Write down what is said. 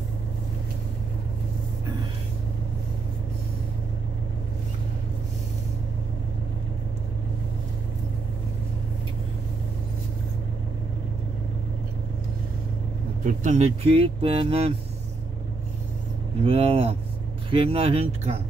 A pro ten večír pojeme dělala příjemná ženská.